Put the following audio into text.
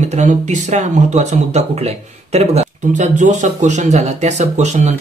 मित्रांनो, तिसरा महत्वाचा मुद्दा कुठला आहे? तर बघा, तुमचा जो सब क्वेश्चन झाला त्या सब क्वेश्चन नंतर.